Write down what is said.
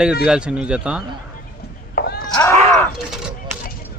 దగ్గర దిగాల్సిన జత.